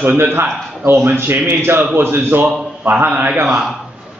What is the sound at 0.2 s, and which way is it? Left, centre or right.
A man's voice, right.